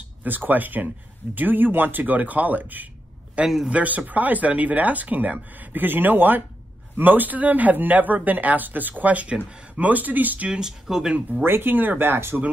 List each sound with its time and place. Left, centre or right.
0.2 s speech: right
3.4 s speech: centre
3.7 s speech: right
10.5 s speech: centre
11.1 s speech: right
11.4 s speech: right